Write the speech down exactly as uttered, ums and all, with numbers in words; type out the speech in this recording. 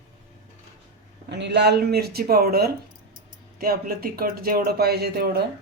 आणि लाल मिरची पावडर, ते आपलं तिखट जेवढं पाहिजे तेवढं.